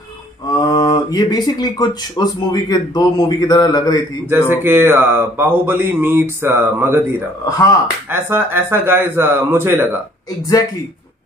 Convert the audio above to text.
ये बेसिकली कुछ उस मूवी के दो मूवी की तरह लग रही थी, जैसे कि बाहुबली मीट्स मगधीरा। हाँ, ऐसा ऐसा गाइस मुझे लगा। एग्जैक्टली।